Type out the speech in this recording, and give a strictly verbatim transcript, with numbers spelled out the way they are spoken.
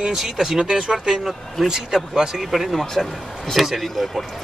Insista, si no tiene suerte, no, no insista porque va a seguir perdiendo más plata. Ese es el lindo deporte.